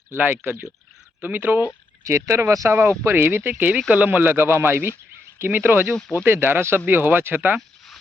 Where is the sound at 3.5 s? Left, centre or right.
Right.